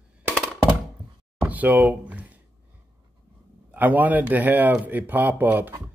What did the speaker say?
So I wanted to have a pop-up.